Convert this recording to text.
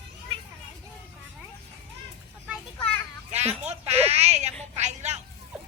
ไม่สไลเดอร์ดีกว่าไหม ไปดีกว่า อย่ามดไปอย่ามดไปอีกแล้ว